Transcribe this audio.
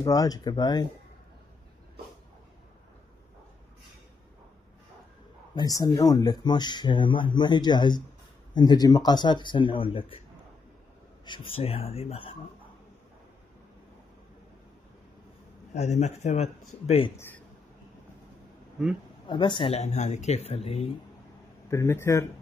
باج كباين ما يصنعون لك، مش ما هي جاهز، انت تجي مقاسات يصنعون لك. شوف زي هذه مثلا، هذه مكتبة بيت. بسأل عن هذه كيف اللي هي بالمتر.